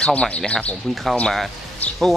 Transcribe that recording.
เข้าใหม่นะครับผมเพิ่งเข้ามาเมื่อ